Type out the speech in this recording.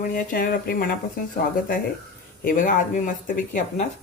या चॅनल आपले मनापासून स्वागत आहे. हे बघा, आज मी मस्तपैकी आपणास.